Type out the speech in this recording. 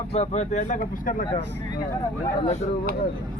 याला का पुष्करला का? तर उभं.